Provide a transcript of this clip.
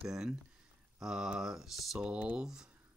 Then solve.